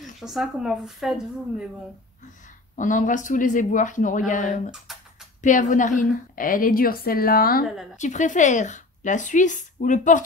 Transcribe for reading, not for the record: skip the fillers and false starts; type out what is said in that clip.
J'en sais rien comment vous faites, vous, mais bon. On embrasse tous les éboueurs qui nous regardent. Ah ouais. Paix à vos narines. Elle est dure celle-là, hein. Là, là, là. Tu préfères la Suisse ou le Portugal?